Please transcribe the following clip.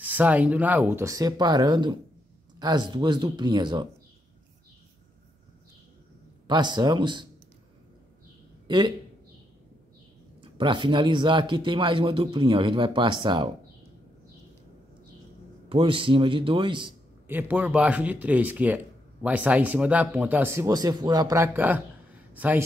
Saindo na outra, separando as duas duplinhas, ó. Passamos. E para finalizar aqui tem mais uma duplinha, ó. A gente vai passar, ó, por cima de dois e por baixo de três, que é, vai sair em cima da ponta. Se você furar para cá, sai.